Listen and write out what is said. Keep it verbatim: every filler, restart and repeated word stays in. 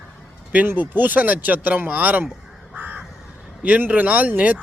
பின்பு பூச நட்சத்திரம் ஆரம்பம். இன்று நாள் நேற்று.